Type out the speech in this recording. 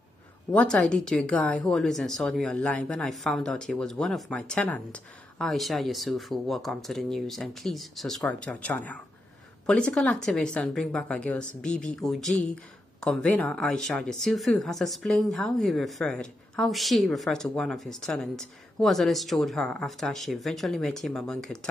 What I did to a guy who always insulted me online when I found out he was one of my tenants. Aisha Yesufu, welcome to the news and please subscribe to our channel. Political activist and Bring Back Our Girls BBOG convener Aisha Yesufu has explained how she referred to one of his tenants who has always trolled her after she eventually met him among her